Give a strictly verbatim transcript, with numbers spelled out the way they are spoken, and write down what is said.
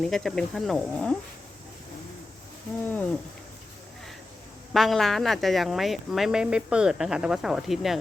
นี่ก็จะเป็นขนม อืม บางร้านอาจจะยังไม่ไม่ไม่ไม่เปิดนะคะ แต่ว่าเสาร์อาทิตย์เนี่ย